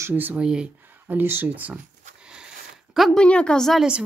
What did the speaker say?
Своей лишиться. Как бы ни оказались